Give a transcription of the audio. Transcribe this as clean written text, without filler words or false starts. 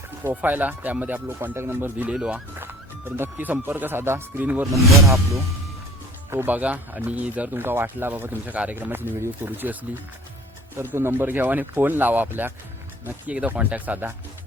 Profile हा, त्यामध्ये आपलो कॉन्टॅक्ट नंबर दिलेलो हा, तर नक्की संपर्क साधा. स्क्रीनवर नंबर हा आपलो, तो बघा. आणि जर तुमका वाटला बाबा तुमच्या कार्यक्रमाची व्हिडिओ करूची असली तर तो नंबर घ्यावा आणि फोन लावा आपल्या, नक्की एकदा कॉन्टॅक्ट साधा.